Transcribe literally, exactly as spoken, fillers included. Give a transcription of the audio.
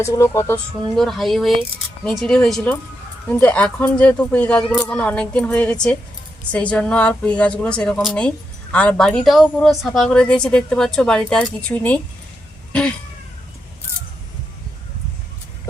গাছগুলো কত সুন্দর হাই হয়ে নিচড়ে হয়েছিল, কিন্তু এখন যেহেতু পুঁই গাছগুলো মানে অনেক দিন হয়ে গেছে, সেই জন্য আর পুঁই গাছগুলো সেরকম নেই। আর বাড়িটাও পুরো সাফা করে দিয়েছি, দেখতে পাচ্ছ বাড়িতে আর কিছুই নেই।